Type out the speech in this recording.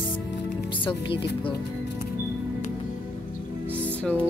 So beautiful. So